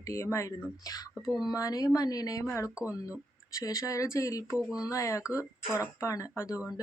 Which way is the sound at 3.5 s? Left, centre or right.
Left.